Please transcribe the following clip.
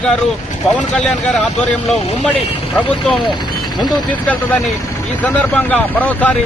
గారు, పవన్ కళ్యాణ్ గారి ఆధ్వర్యంలో ఉమ్మడి ప్రభుత్వం ముందుకు తీసుకెళ్తుందని ఈ సందర్భంగా మరోసారి.